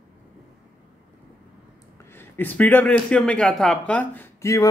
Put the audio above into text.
Speed up ratio में क्या था आपका कि